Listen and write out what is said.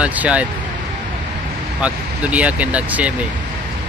शायद दुनिया के नक्शे में।